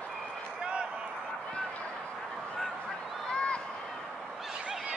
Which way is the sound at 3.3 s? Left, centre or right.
Left.